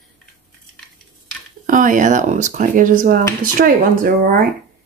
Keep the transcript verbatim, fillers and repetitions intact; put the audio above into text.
Oh yeah, that one was quite good as well. The straight ones are alright.